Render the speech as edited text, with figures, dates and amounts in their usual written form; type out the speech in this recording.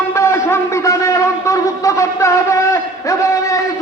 সংবিধানের অন্তর্ভুক্ত করতে হবে এবং এই।